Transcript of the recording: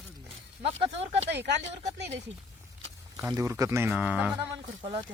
मक्काच उरकत आहे, कांदे उरकत नाही तशी. कांदे उरकत नाही ना. दमन खुरपला होते.